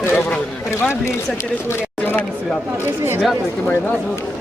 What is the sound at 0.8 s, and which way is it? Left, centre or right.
Speech, left.